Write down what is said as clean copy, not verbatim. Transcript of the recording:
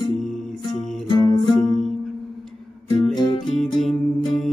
سي سي لا سي. الأكيد إني.